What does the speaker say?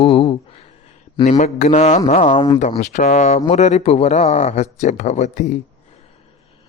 నిమగ్నానాం దంష్ట్రా మురరిపువరాహస్య భవతి.